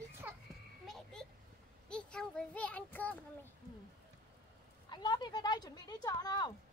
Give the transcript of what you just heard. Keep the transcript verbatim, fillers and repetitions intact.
Đi chợ, mẹ đi đi xong với về ăn cơm hả mẹ? Ừ. Anh Lót đi về đây chuẩn bị đi chợ nào.